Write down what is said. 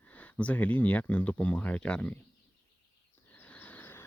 взагалі ніяк не допомагають армії.